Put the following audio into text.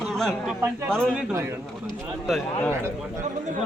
పరువు.